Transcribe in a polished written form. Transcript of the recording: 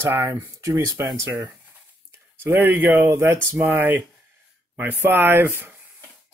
time, Jimmy Spencer. So there you go. That's my five.